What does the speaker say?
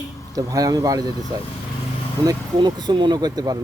তো ভাই আমি বাড়ি যেতে চাই, মানে কোনো কিছু মনে করতে পারেন।